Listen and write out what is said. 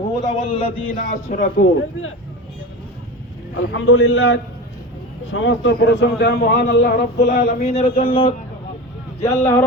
ওয়াল্লাযীনা আশরাকু। আলহামদুলিল্লাহ, সমস্ত প্রশংসা মহান আল্লাহ রাব্বুল আলামিনের জন্য, যে আল্লাহ।